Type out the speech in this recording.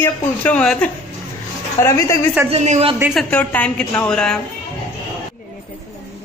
है, पूछो मत। और अभी तक विसर्जन नहीं हुआ, आप देख सकते हो टाइम कितना हो रहा है।